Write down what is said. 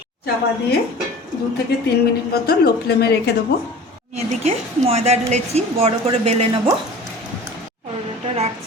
চাপা দিয়ে 2 থেকে 3 মিনিট মতো লো ফ্লেমে রেখে দেবো। এদিকে ময়দার লেচি বড় করে বেলে নেব। পরোটাটা রাখছি।